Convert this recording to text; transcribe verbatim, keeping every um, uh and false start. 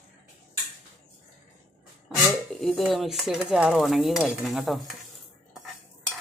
അത് ഇത് മിക്സിയുടെ ജാറ് ഉണങ്ങിയതായിരിക്കണം കേട്ടോ.